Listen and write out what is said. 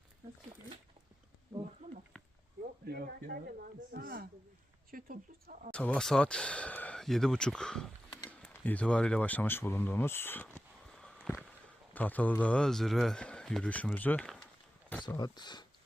Nasıl çekilir? Toplu mu? Yok ya. Ha. Şey topluysa Sabah saat 7.30 itibariyle başlamış bulunduğumuz Tahtalı Dağı zirve yürüyüşümüzü saat